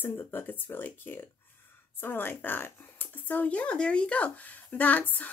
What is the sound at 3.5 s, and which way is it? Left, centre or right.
Speech, left.